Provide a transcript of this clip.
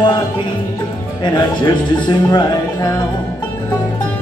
Milwaukee, and I just as soon right now.